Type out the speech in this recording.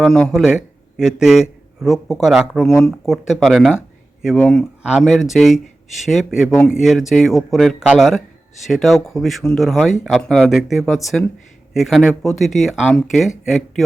হলে এতে রোগ পোকার আক্রমণ করতে পারে না এবং আমের যেই শেপ এবং এর যেই ওপরের কালার সেটাও খুবই সুন্দর হয়। আপনারা দেখতেই পাচ্ছেন এখানে প্রতিটি আমকে একটি।